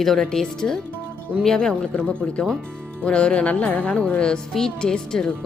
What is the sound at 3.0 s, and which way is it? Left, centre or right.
Music, centre.